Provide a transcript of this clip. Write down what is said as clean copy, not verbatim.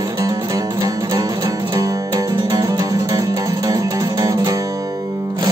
(no speech)